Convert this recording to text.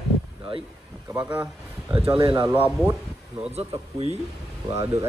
Đấy các bác, cho nên là loa Bose nó rất là quý và được.